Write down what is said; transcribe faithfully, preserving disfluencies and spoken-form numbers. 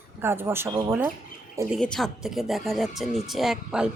গাছ বসাবো বলে। এদিকে ছাদ থেকে দেখা যাচ্ছে নিচে এক পাল।